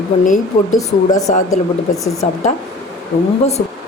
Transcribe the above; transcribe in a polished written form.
இப்போ நெய் போட்டு சூடாக சாதத்தில் போட்டு பிசைஞ்சு சாப்பிட்டா ரொம்ப.